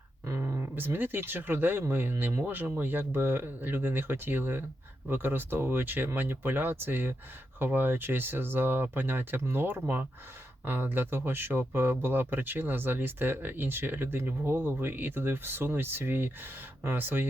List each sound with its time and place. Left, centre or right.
0.3 s speech: right